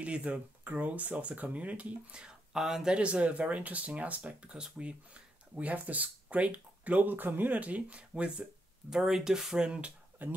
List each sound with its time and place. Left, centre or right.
0.0 s speech: right
8.9 s speech: centre
10.2 s speech: right